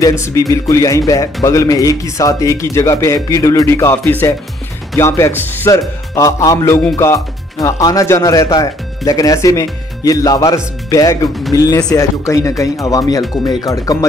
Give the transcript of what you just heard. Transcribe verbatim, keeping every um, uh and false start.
भी बिल्कुल यहीं पे है, बगल में एक ही साथ एक ही जगह पे है। P W D का ऑफिस है, यहाँ पे अक्सर आम लोगों का आना जाना रहता है। लेकिन ऐसे में ये लावारिस बैग मिलने से है जो कहीं ना कहीं अवामी हलकों में एक हड़कंप।